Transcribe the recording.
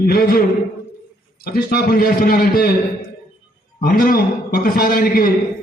ఈరోజు ప్రతిష్టాపన చేస్తున్నారంటే అందరం ఒక్కసారి ఆయనకి.